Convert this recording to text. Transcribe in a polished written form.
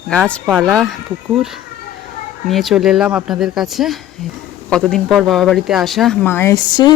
গাছপালা, পুকুর নিয়ে চলে এলাম আপনাদের কাছে। কতদিন পর বাবা বাড়িতে আসা, মা এসছে।